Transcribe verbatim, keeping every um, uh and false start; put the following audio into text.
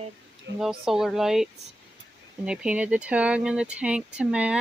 And little solar lights. And they painted the tongue and the tank to match.